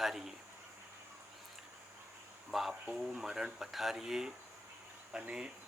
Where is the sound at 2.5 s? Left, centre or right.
Centre.